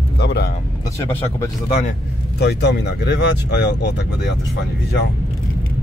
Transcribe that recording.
Dobra, dla Ciebie, Basiaku, będzie zadanie to i to mi nagrywać, a ja, o tak będę ja też fajnie widział.